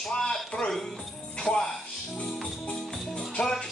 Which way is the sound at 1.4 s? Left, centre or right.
Left.